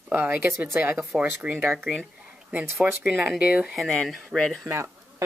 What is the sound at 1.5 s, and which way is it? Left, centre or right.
Speech, right.